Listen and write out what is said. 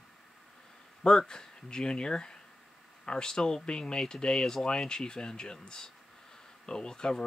Burke Jr. are still being made today as LionChief engines, but we'll cover